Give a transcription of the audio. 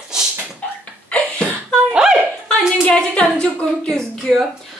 Ay, annem gerçekten de çok komik gözüküyor.